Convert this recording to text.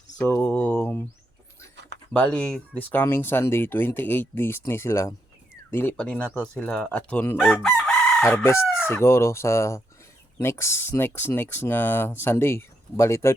So bali this coming Sunday, 28 days ni sila. Dili pa ni nato sila aton og harvest siguro sa next next next nga Sunday. Bali.